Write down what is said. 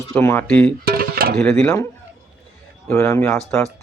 তো মাটি ঢেলে দিলাম। এবার আমি আস্তে আস্তে।